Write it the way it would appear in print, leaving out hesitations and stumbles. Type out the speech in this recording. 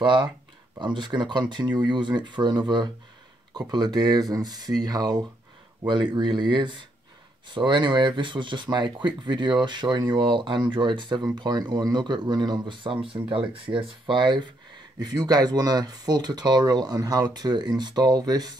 Far, but I'm just going to continue using it for another couple of days and see how well it really is. So anyway, this was just my quick video showing you all Android 7.0 Nougat running on the Samsung Galaxy S5. If you guys want a full tutorial on how to install this,